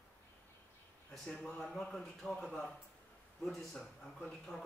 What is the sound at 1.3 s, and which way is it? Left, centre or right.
Speech, centre.